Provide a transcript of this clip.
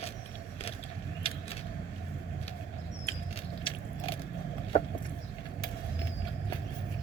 (no speech)